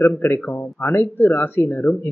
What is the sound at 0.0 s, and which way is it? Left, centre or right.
Speech, left.